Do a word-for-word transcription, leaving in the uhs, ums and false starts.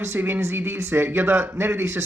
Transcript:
Seviyeniz iyi değilse ya da neredeyse.